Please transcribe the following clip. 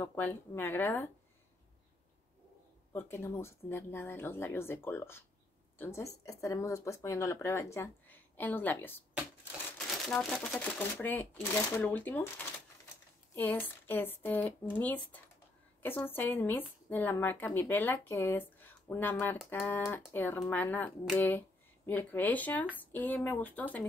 Lo cual me agrada porque no me gusta tener nada en los labios de color. Entonces estaremos después poniendo la prueba ya en los labios. La otra cosa que compré, y ya fue lo último, es este mist, que es un setting mist de la marca Vibella, que es una marca hermana de Beauty Creations, y me gustó, se me